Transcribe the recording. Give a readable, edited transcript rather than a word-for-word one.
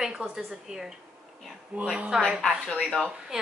Wrinkles disappeared. Yeah. Like actually though.